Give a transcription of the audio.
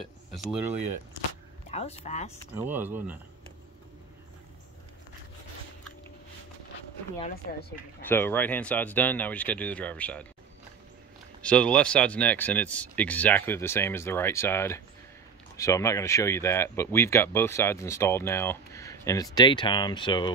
That's literally it. That was fast. It was, wasn't it? To be honest, that was super fast. So right hand side's done. Now we just got to do the driver's side. So the left side's next, and it's exactly the same as the right side. So I'm not going to show you that, but we've got both sides installed now, and it's daytime, so